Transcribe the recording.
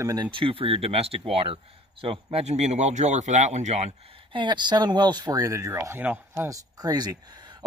And then 2 for your domestic water. So imagine being the well driller for that one, John. Hey, I got 7 wells for you to drill. You know, that is crazy.